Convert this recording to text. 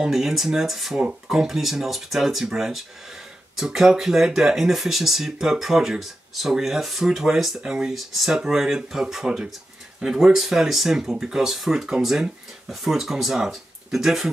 On the internet for companies in the hospitality branch to calculate their inefficiency per product. So we have food waste and we separate it per product. And it works fairly simple because food comes in and food comes out. The difference